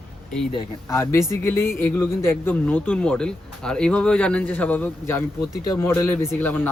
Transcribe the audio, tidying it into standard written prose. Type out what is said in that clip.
এই দেখেন, আর বেসিক্যালি এগুলো কিন্তু একদম নতুন মডেল। আর এইভাবেও জানেন যে স্বাভাবিক যে আমি প্রতিটা মডেলের বেসিক্যালি আমার।